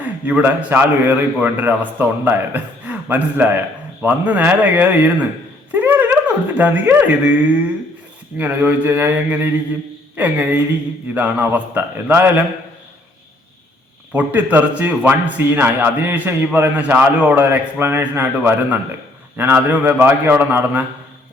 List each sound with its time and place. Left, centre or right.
0.0 s a man's voice: right
8.4 s a man's voice: right
14.1 s a man's voice: right